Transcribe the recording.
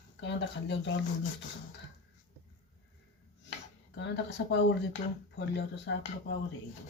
कांदा खाल्ल्यावर जाळ दूर नसतो कांदा. कांदा कसा पावर देतो फोडल्यावर, तसा आपला पावर आहे एकदम.